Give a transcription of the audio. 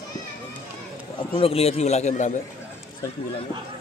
अपनो रखलियै अथी वाला कैमरा में, सेल्फी वाला में।